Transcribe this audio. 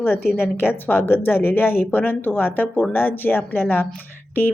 वरती दणक्यात स्वागत झालेले आहे. परंतु आता पूर्णाजी आपल्याला टी.